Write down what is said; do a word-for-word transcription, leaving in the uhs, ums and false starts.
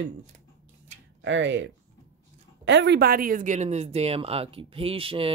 All right. Everybody is getting this damn occupation.